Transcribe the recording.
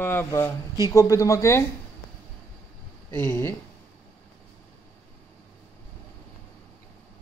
বাবা, কি করবে তোমাকে? এ।